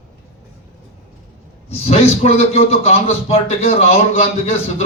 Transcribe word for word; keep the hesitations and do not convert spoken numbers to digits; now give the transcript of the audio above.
ಸಹಿಸ್ಕೊಳ್ಳೋದಕ್ಕೆ ಇವತ್ತು ಕಾಂಗ್ರೆಸ್ ಪಾರ್ಟಿಗೆ, ರಾಹುಲ್ ಗಾಂಧಿಗೆ, ಸಿದ್ದರಾಮಯ್ಯ.